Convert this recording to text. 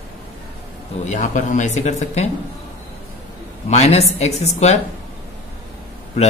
तो यहां पर हम ऐसे कर सकते हैं, minus x square plus।